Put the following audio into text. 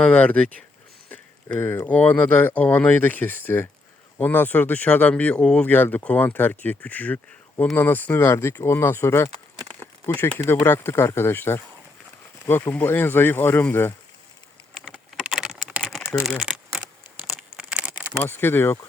Verdik. O anayı da kesti. Ondan sonra dışarıdan bir oğul geldi, kovan terki küçücük. Onun anasını verdik. Ondan sonra bu şekilde bıraktık arkadaşlar. Bakın bu en zayıf arımdı. Şöyle. Maske de yok.